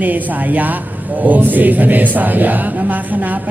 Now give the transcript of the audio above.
เนสายะ โอมศรีคเนสายะ นมาคณะ